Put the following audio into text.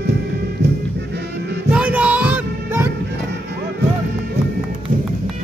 Turn up!